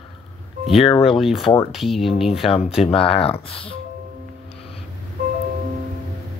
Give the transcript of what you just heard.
You're really 14 and you come to my house.